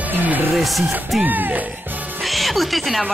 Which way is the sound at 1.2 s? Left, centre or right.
Right.